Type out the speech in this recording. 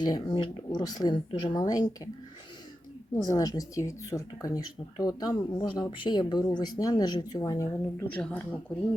Між рослин дуже маленьке, ну, в залежності від сорту, звісно, то там можна взагалі, я беру весняне живцювання, воно дуже гарно коріння.